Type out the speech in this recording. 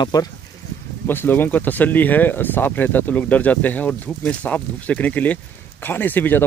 पर बस लोगों को तसल्ली है, सांप रहता है तो लोग डर जाते हैं और धूप में सांप धूप सेकने के लिए खाने से भी ज़्यादा।